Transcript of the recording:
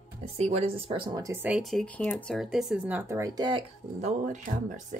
Let's see, what does this person want to say to Cancer? This is not the right deck. Lord have mercy.